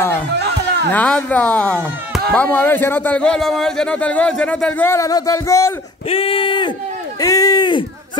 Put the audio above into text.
Nada. Vamos a ver si anota el gol, vamos a ver si anota el gol, si anota el gol, anota el gol. Y.